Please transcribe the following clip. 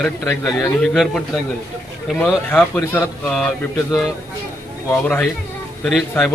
Track झाली आणि हे घर पण ट्रॅक झाले. त्यामुळं ह्या परिसरात बिबट्याचं वावर आहे. तरी साहेब.